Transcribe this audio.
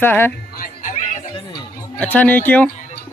है? अच्छा नहीं, क्यों?